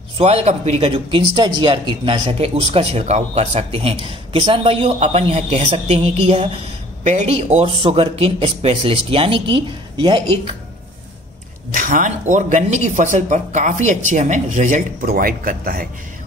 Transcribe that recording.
Soil company का जो किंस्टा GR कीटनाशक है उसका छिड़काव कर सकते हैं। किसान भाइयों, अपन यह कह सकते हैं कि यह पैडी और शुगरकेन स्पेशलिस्ट, यानी कि यह एक धान और गन्ने की फसल पर काफी अच्छे हमें रिजल्ट प्रोवाइड करता है।